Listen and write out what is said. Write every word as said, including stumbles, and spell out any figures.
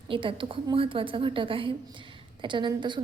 येतात. तो खूप महत्त्वाचा घटक आहे. त्याच्यानंतर.